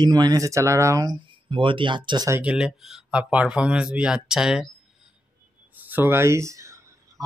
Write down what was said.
3 महीने से चला रहा हूँ, बहुत ही अच्छा साइकिल है और परफॉर्मेंस भी अच्छा है। So guys.